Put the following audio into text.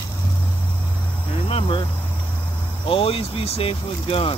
And remember, always be safe with guns.